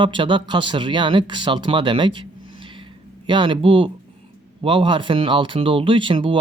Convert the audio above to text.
Arapçada kasır yani kısaltma demek. Yani bu vav harfinin altında olduğu için bu